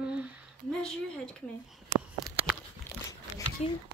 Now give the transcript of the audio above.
Measure your head, come here. Thank you.